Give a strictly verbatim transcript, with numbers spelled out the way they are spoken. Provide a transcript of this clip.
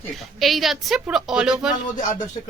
এই যাচ্ছে পুরো অল ওভার। মধ্যে আট দশটা।